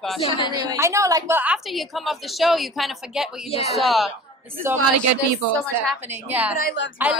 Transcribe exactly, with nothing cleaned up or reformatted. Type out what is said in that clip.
Gosh. Yeah, really. I know, like, well, after you come off the show, you kind of forget what you just Yeah. saw. There's so much, a lot of good people, there's So much so. happening, yeah. But I loved I